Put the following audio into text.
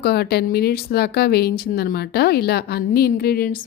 ఒక 10 మినిట్స్ దాకా వేయించిందనమాట. ఇలా అన్ని ఇంగ్రీడియంట్స్.